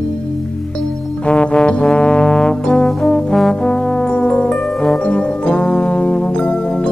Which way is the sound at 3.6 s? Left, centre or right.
Centre.